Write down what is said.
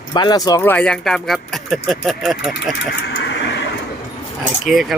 บัตรละ200อย่างต่ำครับ โอเคครับ